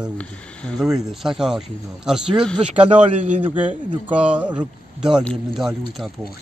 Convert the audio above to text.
Ujti. Në ujë, sa ka është i Arsyet veç kanali nuk ka rrugë dalje me dalë ujta poshtë.